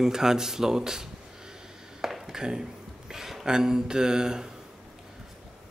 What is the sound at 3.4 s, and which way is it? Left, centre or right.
Speech, centre.